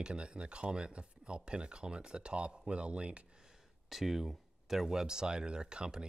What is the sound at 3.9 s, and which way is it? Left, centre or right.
Speech, centre.